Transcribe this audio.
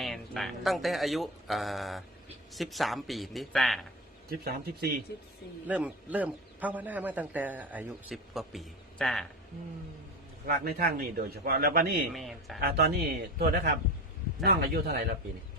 นจ้ะ ตั้งแต่อายุ13 ปีนี่ จ้ะ 13 14 14 เริ่มภาวนามาตั้งแต่อายุ10กว่าปี จ้ะ รักในทางนี้โดยเฉพาะแล้ววันนี้ แม่นจ้ะ ตอนนี้โทษนะครับน้องอายุเท่าไหร่แล้วปีนี้